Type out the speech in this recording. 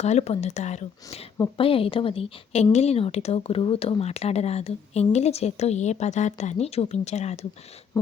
పొందుతారు. 35వది, ఎంగిలి నోటితో గురువుతో మాట్లాడరాదు. ఎంగిలి చేత్తో ఏ పదార్థాన్ని చూపించరాదు.